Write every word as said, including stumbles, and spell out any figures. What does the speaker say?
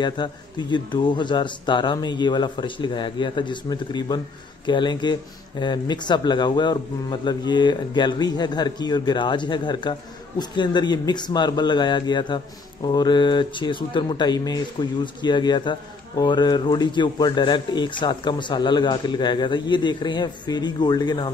था। तो ये दो हज़ार सतारह में ये वाला फर्श लगाया गया था, जिसमें तकरीबन कह लें कि मिक्सअप लगा हुआ है और मतलब ये गैलरी है घर की और गैराज है घर का, उसके अंदर ये मिक्स मार्बल लगाया गया था और छः सूत्र मोटाई में इसको यूज़ किया गया था और रोड़ी के ऊपर डायरेक्ट एक साथ का मसाला लगा के लगाया गया था। ये देख रहे हैं फेरी गोल्ड के नाम।